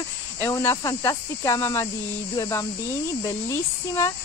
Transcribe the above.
È una fantastica mamma di due bambini, bellissima.